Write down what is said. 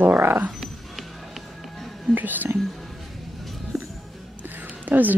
Laura. Interesting. That was